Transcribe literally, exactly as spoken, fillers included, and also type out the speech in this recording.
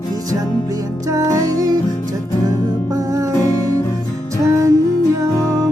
ที่ฉันเปลี่ยนใจ จากเธอไป ฉันยอม